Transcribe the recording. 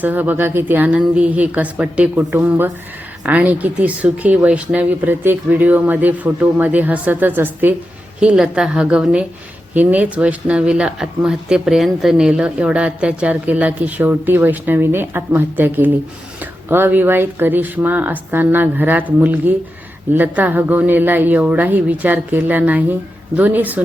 बघा किती आनंदी हे कसपट्टे कुटुंब आणि किती सुखी वैष्णवी प्रत्येक व्हिडिओमध्ये, फोटोमध्ये हसतच असते. ही लता हगवणे, हिनेच वैष्णवीला आत्महत्येपर्यंत नेलं. एवढा अत्याचार केला की शेवटी वैष्णवीने आत्महत्या केली. अविवाहित करिश्मा असताना घरात मुलगी, लता हगवणेला एवढाही विचार केला नाही. दोन्ही.